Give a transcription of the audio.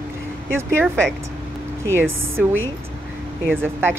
He is perfect. He is sweet. He is affectionate.